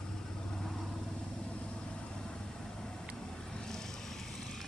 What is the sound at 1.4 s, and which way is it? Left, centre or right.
Vehicle, left.